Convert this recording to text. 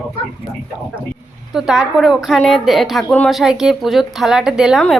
তো তারপরে ওখানে ঠাকুরমশাইকে পুজোর থালাটা দিলাম।